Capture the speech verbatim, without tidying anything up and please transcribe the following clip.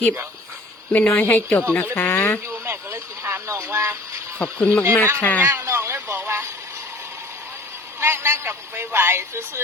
ลิปแม่น้อยให้จบนะคะ อยู่แม่ก็เลยสิถามน้องว่า ขอบคุณมาก ๆ ค่ะ นั่งน้องเลยบอกว่า นั่งนั่งกับไปไหวซื่อๆ